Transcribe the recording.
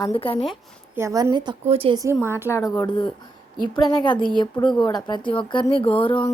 అందుకనే ఎవరిని తక్కువ చేసి మాట్లాడకూడదు. ఇప్పుడనే కాదు, ఎప్పుడు కూడా ప్రతి ఒక్కరిని గౌరవంగా.